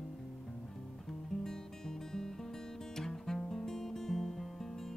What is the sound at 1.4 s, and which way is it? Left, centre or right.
Music, centre.